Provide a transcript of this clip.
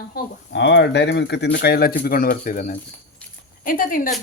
ಹೋಗುವ. ಅವ dairy milk ತಿಂದು ಕೈಯೆಲ್ಲ ಚಿಪ್ಪಿಕೊಂಡು ಬರ್ತಿದ್ದಾನೆ. ಎಂತ ತಿಂದದ್ದು?